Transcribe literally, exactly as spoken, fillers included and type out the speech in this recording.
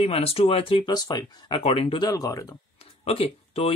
Minus two y three plus five according to the algorithm. Okay, तो।